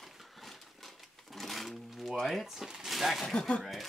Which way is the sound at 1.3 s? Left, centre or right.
Centre.